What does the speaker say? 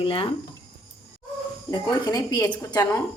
নিলাম। দেখো এখানে পেঁয়াজ কুচানো।